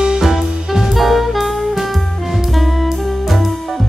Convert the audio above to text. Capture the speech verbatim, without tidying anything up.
(no speech)